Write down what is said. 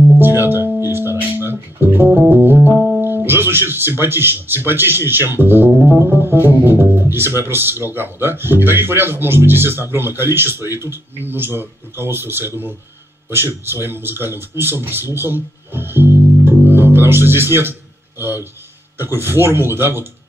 Девятая или вторая, да? Уже звучит симпатично. Симпатичнее, чем если бы я просто сыграл гамму, да? И таких вариантов может быть, естественно, огромное количество. И тут нужно руководствоваться, я думаю, вообще своим музыкальным вкусом, слухом. Потому что здесь нет такой формулы, да, вот.